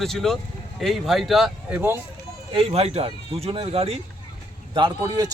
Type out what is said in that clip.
ছিল এই ভাইটা এবং এই ভাইটার দুজনের গাড়ি দাঁড় করিয়েছে।